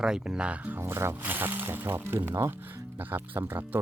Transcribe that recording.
ไร่เป็นนาของเรานะครับจะชอบขึ้นเนาะนะครับสำหรับต้น